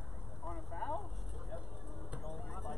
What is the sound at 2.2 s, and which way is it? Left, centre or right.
Vehicle, centre.